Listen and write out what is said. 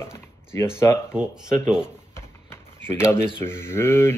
Il y a ça pour 7 euros. Je vais garder ce joli.